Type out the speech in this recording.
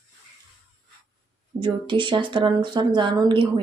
ज्योतिषशास्त्रानुसार जाणून घेऊया.